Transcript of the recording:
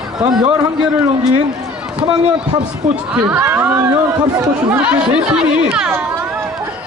다음 11개를 넘긴 3학년 탑스포츠팀, 3학년 탑스포츠 이렇게 네 팀이.